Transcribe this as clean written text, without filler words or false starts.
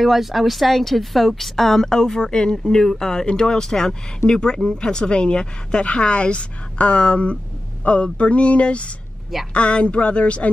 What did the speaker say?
I was saying to folks over in Doylestown, New Britain, Pennsylvania, that has Berninas and Brothers and